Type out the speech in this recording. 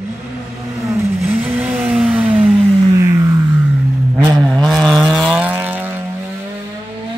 (no speech)